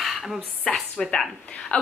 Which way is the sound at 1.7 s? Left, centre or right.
Left.